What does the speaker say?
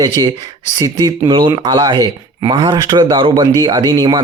स्थितीत मिळून आला आहे. महाराष्ट्र दारूबंदी अधिनियमा.